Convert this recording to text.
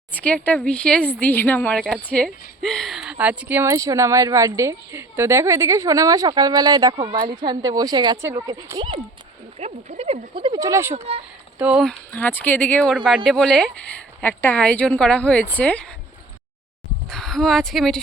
আজকে একটা বিশেষ দিন আমার কাছে, আজকে আমার সোনামায়ের বার্থডে। তো দেখো এদিকে সোনামা সকালবেলায় দেখো বালি ছানতে বসে গেছে। লোকে এই লোকেরা বুকু দেবে, বুকু দেবে, চলে আসো। তো আজকে এদিকে ওর বার্থডে বলে একটা আয়োজন করা হয়েছে। তো আজকে মিঠু।